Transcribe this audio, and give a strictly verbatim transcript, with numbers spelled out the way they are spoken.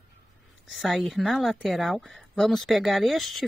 Sair na lateral, vamos pegar este